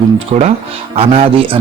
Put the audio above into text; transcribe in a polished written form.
గురించి కూడా అనాది.